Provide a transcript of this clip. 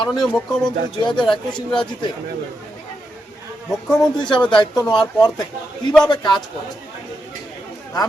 মাননীয় মুখ্যমন্ত্রী 2021 ইংরাজিতে মুখ্যমন্ত্রী হিসাবে দায়িত্ব নেওয়ার পর থেকে কিভাবে কাজ করছে।